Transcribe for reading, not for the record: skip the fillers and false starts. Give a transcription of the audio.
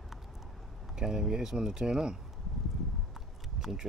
Can't even get this one to turn on. It's interesting.